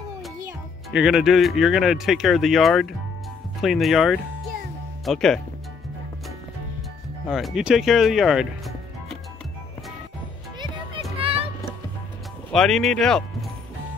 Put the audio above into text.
You're gonna take care of the yard? Clean the yard? Yeah. Okay. All right, you take care of the yard. Why do you need help?